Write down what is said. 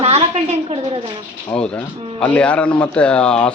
4 ಗಂಟೆ ಹಂಗೆ ಕಡ್ದಿರೋದಣ್ಣ. ಹೌದಾ? ಅಲ್ಲಿ ಯಾರನ್ನು ಮತ್ತೆ?